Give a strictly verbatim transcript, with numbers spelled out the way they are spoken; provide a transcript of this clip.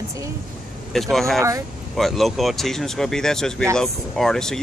It's going to have art. What, local artisans going to be there? So it's going to be Yes. local artists. So you